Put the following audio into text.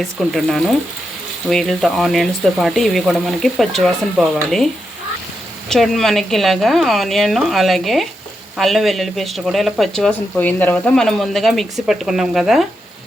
వేసుకుంటున్నాను. వీటితో ఆనియన్స్తో పాటు ఇవి కూడా మనకి పచ్చివాసన పోవాలి. చూడండి, మనకి ఇలాగా ఆనియన్ అలాగే అల్లం వెల్లుల్లి పేస్ట్ కూడా ఇలా పచ్చివాసన పోయిన తర్వాత మనం ముందుగా మిక్సీ పట్టుకున్నాం కదా.